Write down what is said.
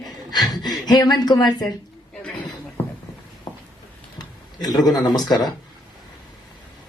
Hemant Kumar sir. ಎಲ್ರಿಗೂ ನನ್ನ ನಮಸ್ಕಾರ.